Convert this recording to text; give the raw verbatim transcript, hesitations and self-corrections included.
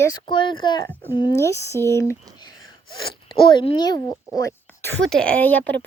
Сколько? Мне семь. Ой, мне... во- Ой, тьфу ты, э, я перепутала.